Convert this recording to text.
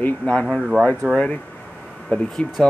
800-900 rides already, but they keep telling